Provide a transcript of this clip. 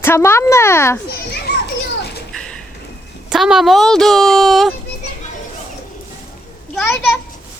Tamam mı? Tamam oldu. Gördüm.